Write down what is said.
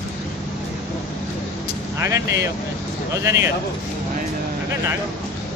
ఆగండి రోజాని గారు, ఆగండి ఆగండి.